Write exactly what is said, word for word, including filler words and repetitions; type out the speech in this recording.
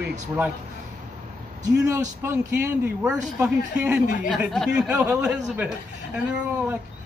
Weeks. We're like, do you know Spun Candy? Where's Spun Candy? Do you know Elizabeth? And they're all like,